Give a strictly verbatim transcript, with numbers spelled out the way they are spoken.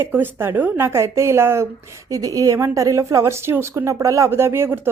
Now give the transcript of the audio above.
ఎక్కువ ఇస్తాడు. నాకైతే ఇలా ఇది ఏమంటారు, ఇలా ఫ్లవర్స్ చూసుకున్నప్పుడల్లా అబుదాబియే గుర్తు.